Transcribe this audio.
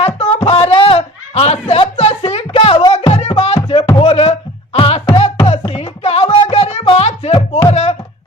तो फार. असंच शिकाव गरिबाचे पोर, असंच शिकाव गरिबाचे पोर.